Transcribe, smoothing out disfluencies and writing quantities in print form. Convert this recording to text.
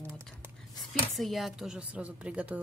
Вот. Спицы я тоже сразу приготовил.